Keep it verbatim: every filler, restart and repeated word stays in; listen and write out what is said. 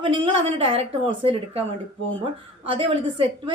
അപ്പോൾ നിങ്ങൾ അങ്ങനെ ഡയറക്റ്റ് ഹോൾസെയിൽ എടുക്കാൻ വേണ്ടി പോകുമ്പോൾ അതേപോലെ ഇത് സെറ്റ്.